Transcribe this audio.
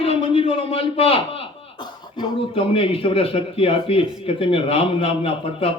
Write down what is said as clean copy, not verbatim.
મંદિરોનો માલપા, એવડું તમને ઈશ્વરે શક્તિ આપી કે તમે રામ નામના પ્રતાપ.